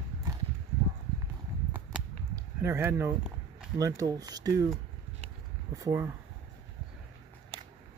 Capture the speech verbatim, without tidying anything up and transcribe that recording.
I never had no lentil stew before.